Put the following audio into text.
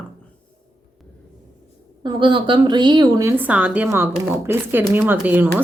നമുക്ക് നോക്കാം, reunion സാധ്യമാകുമോ? Please guide me Mother Universe.